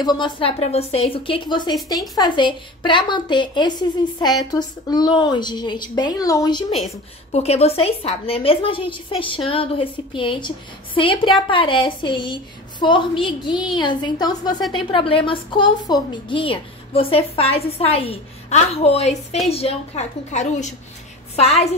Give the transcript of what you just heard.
Eu vou mostrar pra vocês o que que vocês têm que fazer pra manter esses insetos longe, gente, bem longe mesmo. Porque vocês sabem, né? Mesmo a gente fechando o recipiente, sempre aparece aí formiguinhas. Então, se você tem problemas com formiguinha, você faz isso aí. Arroz, feijão com carucho, faz.